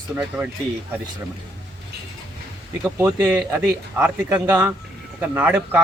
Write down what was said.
చేస్తున్నటువంటి పరిశ్రమ. ఇకపోతే అది ఆర్థికంగా ఒక నాడెప్.